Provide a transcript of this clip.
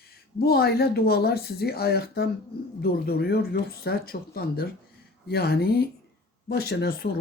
Bu aile dualar sizi ayakta durduruyor, yoksa çoktandır. Yani başına sorun.